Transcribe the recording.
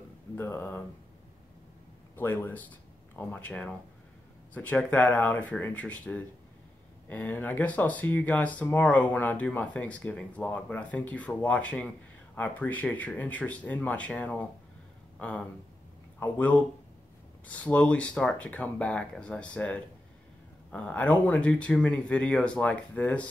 the playlist on my channel. So check that out if you're interested. And I guess I'll see you guys tomorrow when I do my Thanksgiving vlog. But I thank you for watching. I appreciate your interest in my channel. I will slowly start to come back, as I said. I don't want to do too many videos like this.